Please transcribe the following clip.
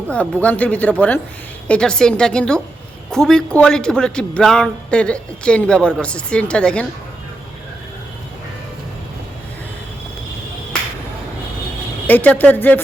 ভোগান্তির ভিতরে পড়েন। এটার চেইনটা কিন্তু খুবই কোয়ালিটিফুল একটি ব্র্যান্ডের চেইন ব্যবহার করছে। চেইনটা দেখেন, এটাতে যে